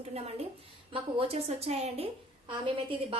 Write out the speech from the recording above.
ఉంటున్నామండి. మాకు వోచర్స్ వచ్చాయండి. మేమైతే ఇది.